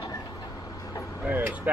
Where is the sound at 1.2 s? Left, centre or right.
Right.